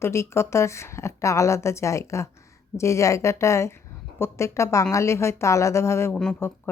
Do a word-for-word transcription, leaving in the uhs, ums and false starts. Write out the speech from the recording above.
আন্তরিকতার একটা আলাদা জায়গা, যে জায়গাটায় প্রত্যেকটা বাঙালি হয়তো আলাদাভাবে অনুভব করে।